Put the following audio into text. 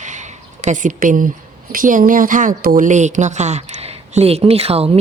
ก็สิเป็นเพียงแนวทางตัวเลขเนาะค่ะ เลขมีเข้ามี